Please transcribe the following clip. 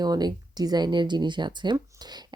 অনেক ডিজাইনের জিনিস আছে।